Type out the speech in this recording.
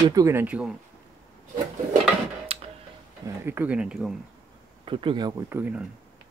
이쪽에는 지금, 예, 이쪽에는 지금 저쪽에 하고 이쪽에는.